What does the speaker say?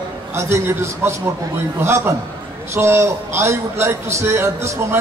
I think it is much more going to happen. So I would like to say at this moment.